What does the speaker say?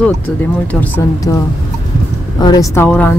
De multe ori sunt restaurante.